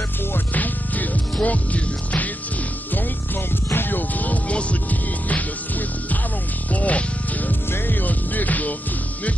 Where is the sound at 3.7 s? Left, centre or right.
Left.